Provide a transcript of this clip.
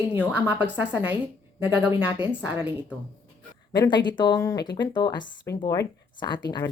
Inyo ang mga pagsasanay na gagawin natin sa araling ito. Meron tayo ditong maikling kwento as springboard sa ating aralin.